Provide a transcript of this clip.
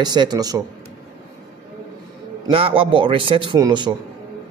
Reset no so na wabɔ reset phone no so.